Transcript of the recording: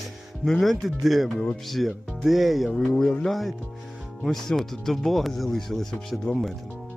Ну гляньте, де ми вообще? Де я? Ви уявляєте? Ось все, тут до Бога залишилось вообще 2 метри.